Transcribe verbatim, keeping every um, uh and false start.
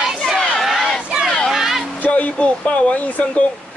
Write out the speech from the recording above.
下台，下台！教育部霸王硬上弓。